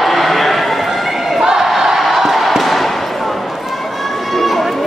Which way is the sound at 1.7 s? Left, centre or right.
Centre.